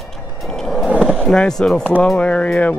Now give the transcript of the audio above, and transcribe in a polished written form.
Nice little flow area.